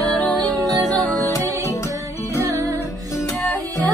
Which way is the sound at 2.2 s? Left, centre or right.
Left.